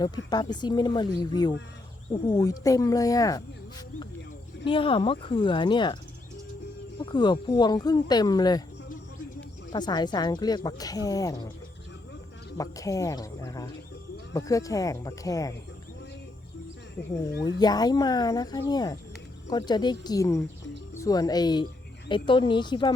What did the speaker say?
แล้วพี่ป้าพี่ซี่ไม่ได้มารีวิวโอ้โหเต็มเลยอะ่ะ เนี่ยค่ะมะเขือเนี่ย มะเขือพวงขึ้นเต็มเลย ภาษาอีสานก็เรียกบักแข้ง บักแข้งนะคะ บักเขือแข้งบักแข้ง โอ้โหย้ายมานะคะเนี่ย ก็จะได้กิน ส่วนไอ้ต้นนี้คิดว่า